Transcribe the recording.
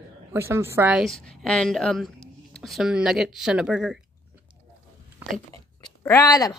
Or some fries and some nuggets and a burger. Okay. Right, I'm